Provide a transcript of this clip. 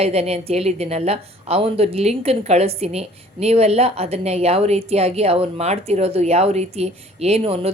ಇದ್ದಾನೆ ಅಂತ ಹೇಳಿದ್ದೀನಲ್ಲ, ಆ ಒಂದು ಲಿಂಕನ್ನು ಕಳಿಸ್ತೀನಿ. ನೀವೆಲ್ಲ ಅದನ್ನು ಯಾವ ರೀತಿಯಾಗಿ ಅವನು ಮಾಡ್ತಿರೋದು ಯಾವ ರೀತಿ ಏನು ಅನ್ನೋದು.